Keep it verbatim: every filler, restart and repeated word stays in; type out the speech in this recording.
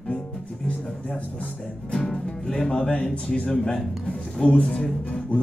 Men de mister deres forstand, glemmer hvad en tissemand skal bruges til.